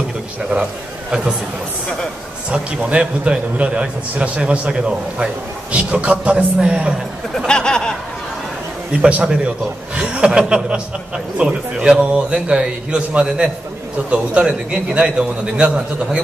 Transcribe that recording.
キドキしながら挨拶行ってます。さっきもね、舞台の裏で挨拶してらっしゃいましたけど、はい、低かったですね。いっぱい喋れよと、はい、言われました。はい、そうですよ。いや、もう前回広島でね、ちょっと打たれて元気ないと思うので、皆さんちょっと励